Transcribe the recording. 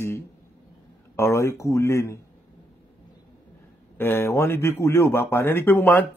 Ọ̀rọ̀ ikú ilé ni. Wọ́n ní bí ikú ilé ò bá pa ní pé mo máa ń.